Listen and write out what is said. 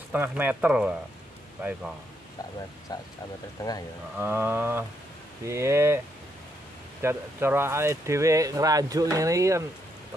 Setengah meter, Pak. Pak Eko. Sak meter setengah ya. Heeh. Piye cara awake dhewe ngranjuk ngene iki kan.